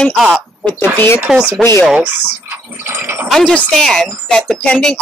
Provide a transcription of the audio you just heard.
Up with the vehicle's wheels. Understand that depending